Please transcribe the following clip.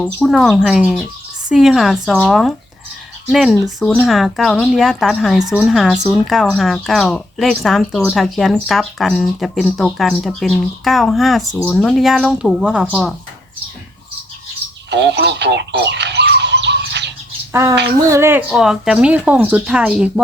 ผู้น้องให้452เน้น059นนทิยาตัดให้05 09 59เลข3ตัวถ้าเขียนกลับกันจะเป็นตัวกันจะเป็น950นนทิยาลงถูกบ่ค่ะพ่อ ถูกลูกถูกถูก มือเลขออกจะมีโค้งสุดท้ายอีกบ่